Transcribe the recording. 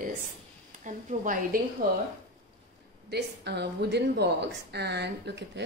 This I'm providing her this wooden box, and look at this.